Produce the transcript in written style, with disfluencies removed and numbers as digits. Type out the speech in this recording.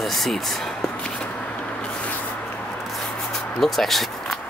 The seats. Looks actually.